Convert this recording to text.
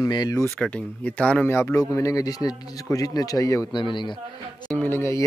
में loose cutting, ये थानों में आप लोगों को मिलेंगे, जिसको जितने चाहिए उतना मिलेगा। ये।